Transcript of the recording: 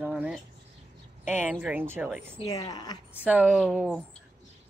On it and green chilies. Yeah. So.